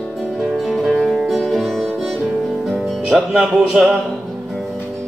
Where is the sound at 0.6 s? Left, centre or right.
Centre.